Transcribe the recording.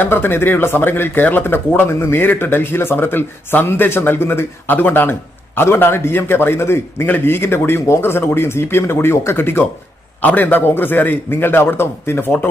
കേന്ദ്രത്തിനെതിരെയുള്ള സമരങ്ങളിൽ കേരളത്തിന്റെ കൂടെ നിന്ന് നേരിട്ട് ഡൽഹിയിലെ സമരത്തിൽ സന്ദേശം നൽകുന്നത് അതുകൊണ്ടാണ്. DMK പറയുന്നത്, നിങ്ങൾ ലീഗിന്റെ കൊടിയും കോൺഗ്രസിന്റെ കൊടിയും CPMന്റെ കൊടിയും ഒക്കെ കെട്ടിക്കോ. അവിടെ എന്താ കോൺഗ്രസ്സുകാർ നിങ്ങളുടെ അവിടുത്തെ പിന്നെ ഫോട്ടോ